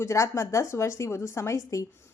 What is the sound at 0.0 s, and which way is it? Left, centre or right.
A woman's voice, left.